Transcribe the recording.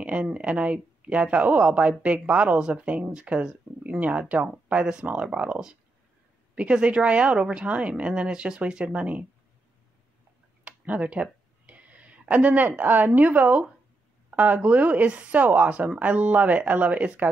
And I thought, oh, I'll buy big bottles of things because, yeah, don't buy the smaller bottles because they dry out over time and then it's just wasted money. Another tip. And then that Nuvo glue is so awesome. I love it. I love it. It's got